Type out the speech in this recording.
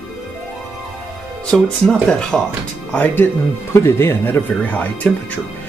So it's not that hot. I didn't put it in at a very high temperature.